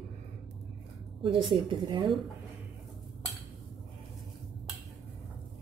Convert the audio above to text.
கொஞ்சம் சேர்த்துக்கிறேன்.